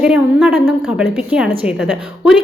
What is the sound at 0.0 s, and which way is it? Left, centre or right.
A woman's voice, centre.